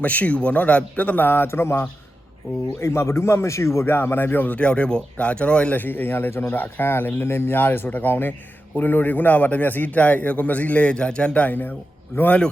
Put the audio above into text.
မရှိဘူးပေါ့နော်ဒါပြဿနာကျွန်တော်မှာဟိုအိမ်မှာဘယ်သူမှမရှိဘူးပေါ့ဗျာအမှန်တိုင်းပြောမှာဆိုတယောက်တည်းပေါ့။ဒါကျွန်တော်ရဲ့လက်ရှိအိမ်ကလည်းကျွန်တော်ဒါအခန်းကလည်းနည်းနည်းများတယ်ဆိုတကောင်နဲ့ဟိုလိုလိုတွေခုနကတမျက်စီးတိုက်ကွန်မစီလဲကြာကျန်းတိုက်နေလွမ်းလို့။